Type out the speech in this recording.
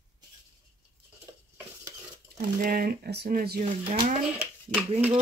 And then as soon as you're done, you bring